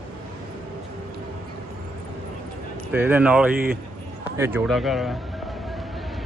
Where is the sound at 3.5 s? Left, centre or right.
Right.